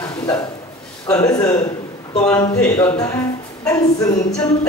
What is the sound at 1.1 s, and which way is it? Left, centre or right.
A woman's voice, centre.